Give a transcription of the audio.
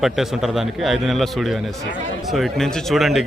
కట్టేస్తుంటారు దానికి 5 నెలల సూడి అనేసి. సో ఇటు నుంచి చూడండి.